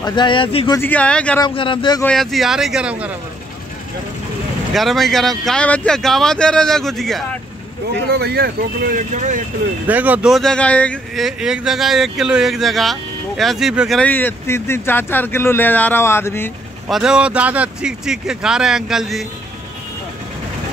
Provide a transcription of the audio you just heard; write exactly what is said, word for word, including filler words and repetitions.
अच्छा ऐसी गुजिया है गरम गरम, देखो ऐसी आ रही गरम गरम गरम ही गरम। काय बच्चा कावा दे रहे थे गुजिया? दो किलो भैया, दो किलो एक जगह, एक किलो एक। देखो दो जगह एक ए, एक जगह एक किलो एक जगह ऐसी बिक रही है, तीन तीन चार चार किलो ले जा रहा हूँ आदमी। और देखो दादा चीख चीख के खा रहे हैं अंकल जी।